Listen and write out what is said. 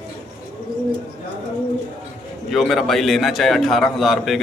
जो मेरा भाई लेना चाहे 18,000 रुपये।